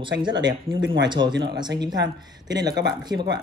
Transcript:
Xanh rất là đẹp nhưng bên ngoài trời thì nó là xanh tím than. Thế nên là các bạn khi mà các bạn.